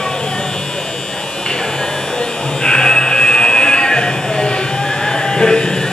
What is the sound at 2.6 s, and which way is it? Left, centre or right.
Buzzer, centre.